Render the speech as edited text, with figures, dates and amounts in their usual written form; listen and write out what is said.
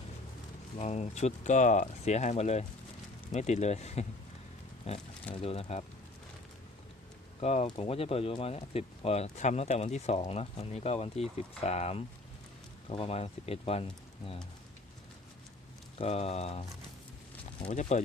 บางชุดก็เสียหายหมดเลย ไม่ติดเลย มาดูนะครับ ก็ผมก็จะเปิดอยู่ประมาณนี้10ทำตั้งแต่วันที่2นะวันนี้ก็วันที่13ก็ประมาณ11วันนะ ก็ ผมก็จะเปิด